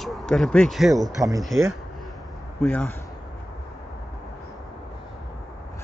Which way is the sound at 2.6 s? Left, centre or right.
Centre.